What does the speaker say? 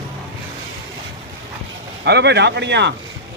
હાલો ભાઈ, ઢાંકણિયા.